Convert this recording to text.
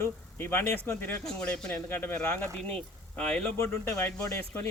ఈ బండి వేసుకొని తిరగకని కూడా చెప్పిన, ఎందుకంటే మేము రాగా దీన్ని ఎల్లో బోర్డు ఉంటే వైట్ బోర్డు వేసుకొని.